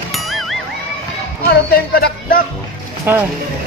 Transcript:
Ano tayong kadakdak?